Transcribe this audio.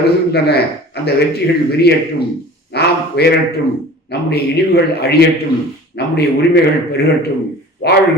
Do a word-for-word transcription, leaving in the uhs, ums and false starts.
வருகின்றன. அந்த வெற்றிகள் விரியட்டும், நாம் உயரட்டும், நம்முடைய இழிவுகள் அழியட்டும், நம்முடைய உரிமைகள் பெருகட்டும். வாழ்க.